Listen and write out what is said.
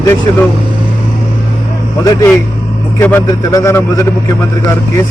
అధ్యక్షులు, మొదటి ముఖ్యమంత్రి, తెలంగాణ మొదటి ముఖ్యమంత్రి గారు.